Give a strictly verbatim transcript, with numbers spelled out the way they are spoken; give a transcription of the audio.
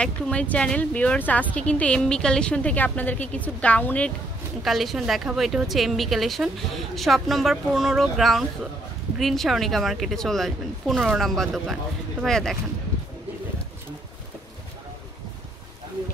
Back to my channel viewers. আজকে কিন্তু MB collection থেকে আপনাদেরকে কিছু গাউনের কালেকশন দেখাবো। এটা হচ্ছে MB collection, shop number পনেরো, গ্রাউন্ড গ্রিন স্বর্ণিকা মার্কেটে চলে আসবেন, পনেরো নাম্বার দোকান। তো ভাইয়া দেখান।